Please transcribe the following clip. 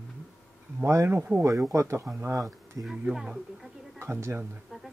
前の方が良かったかなっていうような感じなんだ。